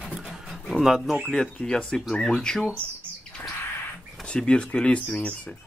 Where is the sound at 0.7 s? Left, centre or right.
Centre.